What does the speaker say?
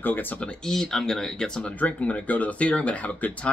Go get something to eat. I'm gonna get something to drink. I'm gonna go to the theater. I'm gonna have a good time.